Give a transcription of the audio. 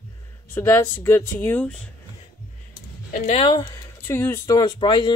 So that's good to use. And now to use Thorn Sprightn.